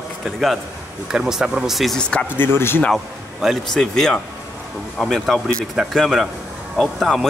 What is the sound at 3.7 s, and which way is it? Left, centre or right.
Speech, centre.